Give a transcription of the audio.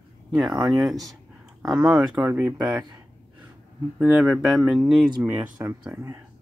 Yeah, audience, I'm always going to be back whenever Batman needs me or something.